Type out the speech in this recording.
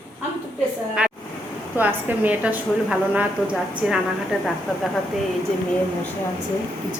আমি তো প্রেসার। তো আজকে মেয়েটার শরীর ভালো না, তো যাচ্ছি রানাঘাটে ডাক্তার দেখাতে। এই যে মেয়ে বসে আছে। কিছু।